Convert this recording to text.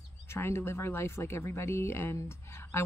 Trying to live our life like everybody, and I